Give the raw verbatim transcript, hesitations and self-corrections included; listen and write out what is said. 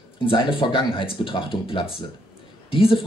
In seine Vergangenheitsbetrachtung platzte. Diese